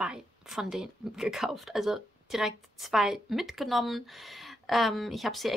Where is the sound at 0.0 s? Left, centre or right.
Centre.